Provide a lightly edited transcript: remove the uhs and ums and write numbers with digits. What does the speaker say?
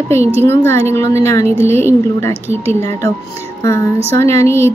പെയിൻറ്റിങ്ങും കാര്യങ്ങളൊന്നും ഞാനിതിൽ ഇൻക്ലൂഡ് ആക്കിയിട്ടില്ല കേട്ടോ. സോ ഞാൻ